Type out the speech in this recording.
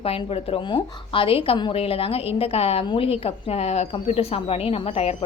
பயன்படுத்துகிறோமோ அதே முறையில் தாங்க இந்த மூலிகை கம்ப்யூட்டர் சாம்பிராணியை நம்ம தயார்.